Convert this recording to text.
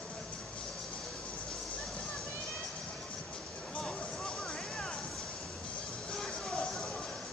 Come on.